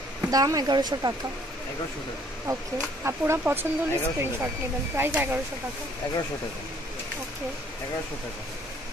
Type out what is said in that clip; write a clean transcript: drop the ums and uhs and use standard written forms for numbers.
দাম 1100 টাকা। 1100 টাকা। ওকে, আপুরা পছন্দ হলে স্ক্রিনশট নেবেন। প্রাইস 1100 টাকা। 1100 টাকা। ওকে। 1100 টাকা।